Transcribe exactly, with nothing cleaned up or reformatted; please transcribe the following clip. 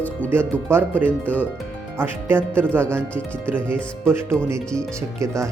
उद्या दुपारपर्यंत अठ्ठ्याहत्तर जागांचे चित्र हे स्पष्ट होण्याची शक्यता आहे.